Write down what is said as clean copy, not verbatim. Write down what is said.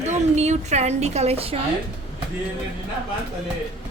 একদম new trendy collection. যদি না পান তাহলে।